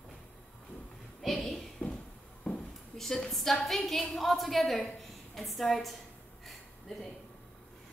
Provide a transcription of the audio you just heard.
Maybe we should stop thinking altogether and start living.